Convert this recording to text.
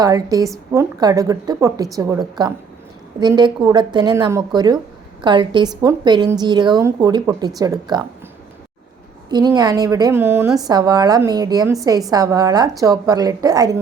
1/4 teaspoon കടുകിട്ട് പൊട്ടിച്ചു കൊടുക്കാം. ഇതിന്റെ കൂടെ തന്നെ നമുക്കൊരു 1/4 ടീസ്പൂൺ പെരുംജീരകവും കൂടി പൊട്ടിച്ചെടുക്കാം. ഇനി ഞാനിവിടെ 3 സവാള, മീഡിയം സൈസ് സവാള ചോപ്പറിലിട്ട്.